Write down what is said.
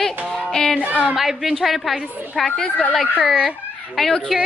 And I've been trying to practice, but like for, I know Kira.